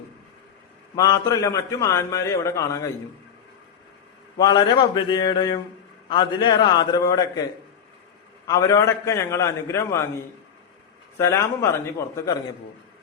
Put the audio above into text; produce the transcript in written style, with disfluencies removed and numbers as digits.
മാത്രമല്ല മറ്റു മഹാന്മാരെ അവിടെ കാണാൻ കഴിഞ്ഞു. വളരെ ഭവ്യതയോടെയും അതിലേറെ ആദരവോടൊക്കെ അവരോടൊക്കെ ഞങ്ങൾ അനുഗ്രഹം വാങ്ങി സലാമും പറഞ്ഞ് പുറത്തേക്ക് ഇറങ്ങിയപ്പോൾ.